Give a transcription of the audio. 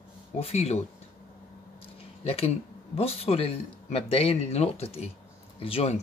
وفي load، لكن بصوا مبدئيا لنقطة A ال joint.